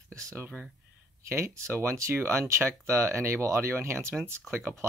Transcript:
This over. Okay, so once you uncheck the enable audio enhancements, click apply.